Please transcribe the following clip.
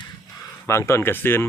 บางต้นก็ซืน